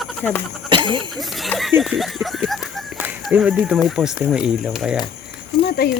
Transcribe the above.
Sa Eh, dito may poste, may ilaw, kaya. Tumatayo.